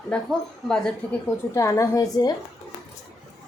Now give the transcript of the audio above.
দেখো বাজার থেকে কচুটা আনা হয়েছে।